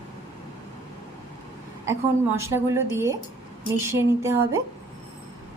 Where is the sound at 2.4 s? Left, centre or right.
Centre.